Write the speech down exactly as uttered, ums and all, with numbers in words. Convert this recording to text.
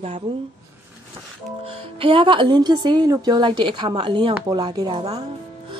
ပါဘူး။ဖခင်ကအလင်းဖြစ်စေလို့ပြောလိုက်တဲ့အခါမှာအလင်းရောင်ပေါ်လာခဲ့တာပါ။